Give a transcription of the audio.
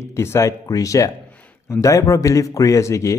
decide kurise. Tai pra believe kuri ase ki.